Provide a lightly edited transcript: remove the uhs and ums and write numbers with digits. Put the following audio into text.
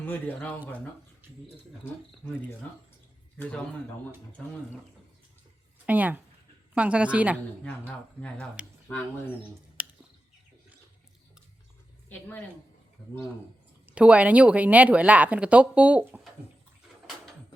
มื้อเดียวเนาะของข่อยเนาะ มื้อเดียวเนาะ หรือสองมื้อ สองมื้อ สองมื้อเนาะ อะหยัง มั่งสังกะสีน่ะ ย่างเหล้า ย่างเหล้า มั่งมื้อหนึ่ง เฮ็ดมื้อหนึ่ง มื้อ ถ้วยนะอยู่ค่ะอีแน่ ถ้วยลาบมันก็ตกปุ๊